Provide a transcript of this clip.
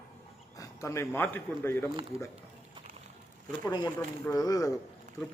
தன்னை மாற்றிக்கொண்ட இடமும் கூட. திருப்பரங்குன்றம்ன்றது.